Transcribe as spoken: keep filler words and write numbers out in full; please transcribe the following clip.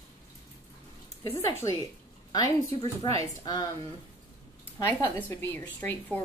This is actually, I'm super surprised. Um, I thought this would be your straightforward.